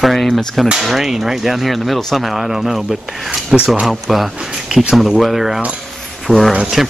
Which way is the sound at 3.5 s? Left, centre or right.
Centre.